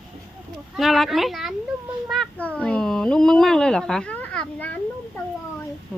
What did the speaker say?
น่ารักไหม อาบน้ำนุ่มมากๆเลย อ๋อนุ่มมาก ๆ เลยเหรอคะ เขาอาบน้ำนุ่มจังเลย